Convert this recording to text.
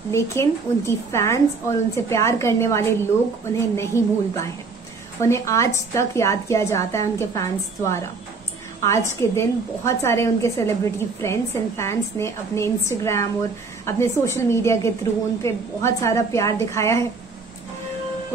लेकिन उनकी फैंस और उनसे प्यार करने वाले लोग उन्हें नहीं भूल पाए हैं। उन्हें आज तक याद किया जाता है उनके फैंस द्वारा। आज के दिन बहुत सारे उनके celebrity friends and fans ने अपने इंस्टाग्राम और अपने सोशल मीडिया के थ्रू उन पे बहुत सारा प्यार दिखाया है।